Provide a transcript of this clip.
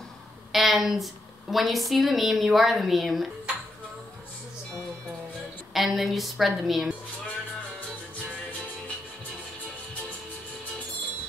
And when you see the meme, you are the meme. So good. And then you spread the meme.